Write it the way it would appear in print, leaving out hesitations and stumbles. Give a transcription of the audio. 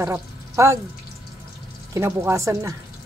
Sarap pag kinabukasan na.